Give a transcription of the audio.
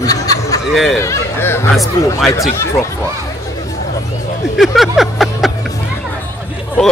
Yeah. And sport my thing proper.